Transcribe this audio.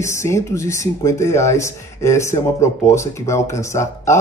R$ 650. Essa é uma proposta que vai alcançar